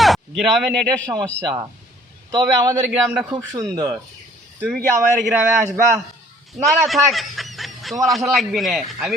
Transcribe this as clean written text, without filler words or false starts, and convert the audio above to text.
গ্রামে নেটের সমস্যা, তবে আমাদের গ্রামটা খুব সুন্দর। তুমি কি আমাদের গ্রামে আসবা? না না থাক, তোমার আশা লাগবে না, আমি।